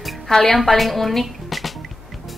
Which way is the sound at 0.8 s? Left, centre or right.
Centre.